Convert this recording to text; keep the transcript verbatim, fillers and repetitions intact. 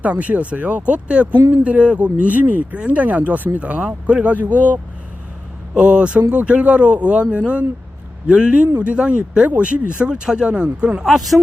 당시였어요. 그때 국민들의 그 민심이 굉장히 안 좋았습니다. 그래가지고 어, 선거 결과로 의하면은 열린 우리당이 백오십이 석을 차지하는 그런 압승.